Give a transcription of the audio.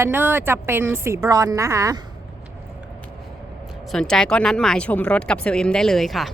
เนอร์จะเป็นสีบรอนซ์นะคะ สนใจก็นัดหมายชมรถกับเซลเอ็มได้เลยค่ะ